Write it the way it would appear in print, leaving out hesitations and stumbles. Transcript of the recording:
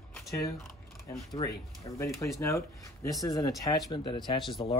2, and 3. Everybody please note, this is an attachment that attaches the large